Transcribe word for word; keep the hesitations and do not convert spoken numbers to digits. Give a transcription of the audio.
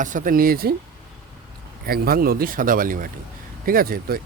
তার সাথে নিয়েছি এক ভাগ নদীর সাদা বালি মাটি, ঠিক আছে। তো।